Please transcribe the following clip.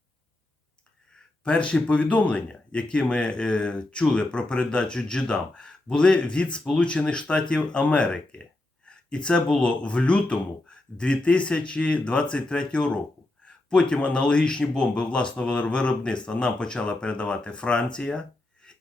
Перші повідомлення, які ми чули про передачу JDAM, були від Сполучених Штатів Америки. І це було в лютому 2023 року. Потім аналогічні бомби власного виробництва нам почала передавати Франція.